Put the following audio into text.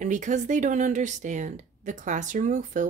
And because they don't understand, the classroom will fill